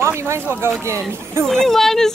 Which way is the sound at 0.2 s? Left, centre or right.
Right.